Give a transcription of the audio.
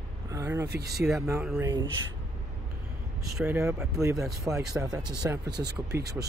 I don't know if you can see that mountain range. Straight up, I believe that's Flagstaff. That's the San Francisco Peaks we're